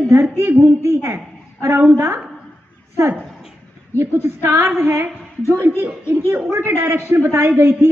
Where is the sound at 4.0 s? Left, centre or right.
Right.